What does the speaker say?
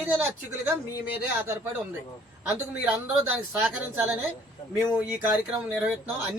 అర్చకులుగా మీ మీదే ఆధారపడి ఉంది. అందుకు మీరు అందరూ దానికి సహకరించాలని మేము ఈ కార్యక్రమం నిర్వహిస్తున్నాం.